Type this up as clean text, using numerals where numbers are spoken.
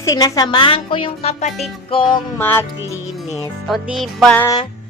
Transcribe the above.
Sinasamahan ko yung kapatid kong maglinis. O, di ba?